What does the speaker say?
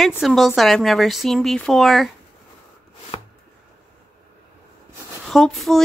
Symbols that I've never seen before. Hopefully.